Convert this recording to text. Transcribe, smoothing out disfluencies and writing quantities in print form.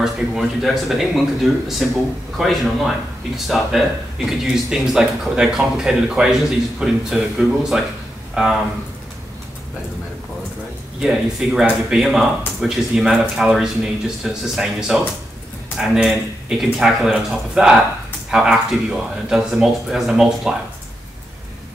Most people won't do DEXA, but anyone could do a simple equation online. You could start there. You could use things like complicated equations that you just put into Google. It's like, Basal metabolic rate? Yeah, you figure out your BMR, which is the amount of calories you need just to sustain yourself. And then it can calculate on top of that how active you are, and it has a multiplier.